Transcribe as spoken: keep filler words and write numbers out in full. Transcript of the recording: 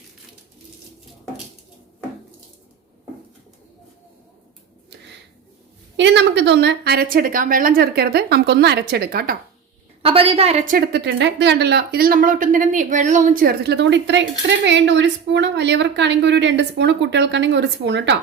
ഇനി നമുക്കിതൊന്ന് അരച്ചെടുക്കാം. വെള്ളം ചേർക്കരുത്, നമുക്കൊന്ന് അരച്ചെടുക്കാം കേട്ടോ. അപ്പോൾ അത് ഇത് അരച്ചെടുത്തിട്ടുണ്ട്. ഇത് കണ്ടല്ലോ, ഇതിൽ നമ്മൾ ഒട്ടും തന്നെ വെള്ളമൊന്നും ചേർത്തിട്ടില്ല. അതുകൊണ്ട് ഇത്ര ഇത്രയും വേണ്ട. ഒരു സ്പൂണ് വലിയവർക്കാണെങ്കിൽ ഒരു രണ്ട് സ്പൂണ്, കുട്ടികൾക്കാണെങ്കിൽ ഒരു സ്പൂൺ കേട്ടോ.